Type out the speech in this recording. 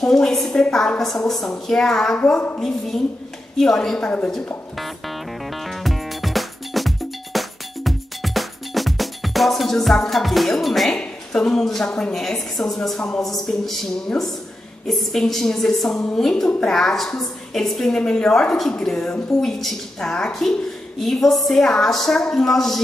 Com esse preparo, com essa loção, que é água, leave-in e óleo reparador de pontas. Gosto de usar no cabelo, né? Todo mundo já conhece, que são os meus famosos pentinhos. Esses pentinhos, eles são muito práticos, eles prendem melhor do que grampo e tic-tac. E você acha em lojinha.